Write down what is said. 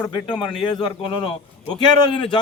పెట్టాం మన నియోజకవర్గంలోనూ ఒకే రోజున.